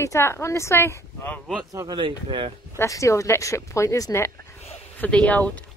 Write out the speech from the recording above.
Peter, on this way. What I believe here? That's the old electric point, isn't it? For the old